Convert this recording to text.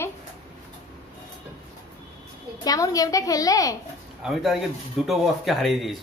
কেমন গেমটা খেললে? আমি তো আজকে দুটো বসকে হারিয়ে দিয়েছি।